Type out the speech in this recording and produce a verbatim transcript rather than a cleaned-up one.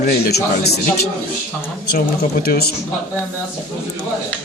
Ile çökeltisi dedik. Sonra bunu kapatıyoruz.